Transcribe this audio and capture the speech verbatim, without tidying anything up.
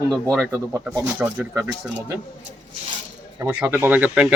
সুন্দর বড় একটা দোপাট্টা পাবেন জর্জেট ফ্যাব্রিক্সের মধ্যে এবং সাথে পাবেন একটা প্যান্ট।